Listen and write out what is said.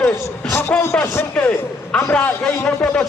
সকল দর্শনকে আমরা এই মতুয়া।